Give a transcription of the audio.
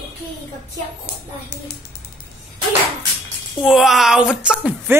Wow, va chak ve.